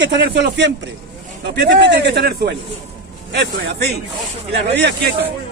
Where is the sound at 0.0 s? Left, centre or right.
Right.